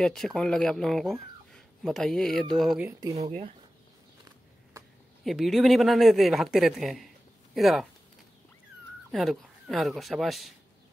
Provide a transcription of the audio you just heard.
अच्छे कौन लगे आप लोगों को बताइए। ये दो हो गया, तीन हो गया। ये वीडियो भी नहीं बनाने देते, भागते रहते हैं। इधर आओ, यहाँ रुको, यहाँ रुको, शाबाश।